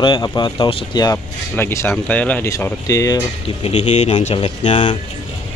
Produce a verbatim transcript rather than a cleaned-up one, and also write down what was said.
Apa atau setiap lagi santai lah disortir, dipilihin yang jeleknya.